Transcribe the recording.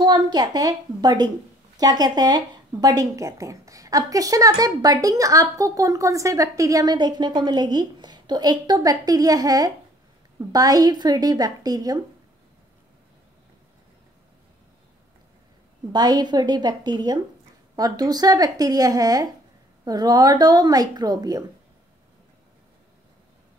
हम कहते हैं बडिंग। क्या कहते हैं? बडिंग कहते हैं। अब क्वेश्चन आता है बडिंग आपको कौन कौन से बैक्टीरिया में देखने को मिलेगी? तो एक तो बैक्टीरिया है बाइफिडीबैक्टीरियम, बाइफिडीबैक्टीरियम, और दूसरा बैक्टीरिया है रोडोमाइक्रोबियम।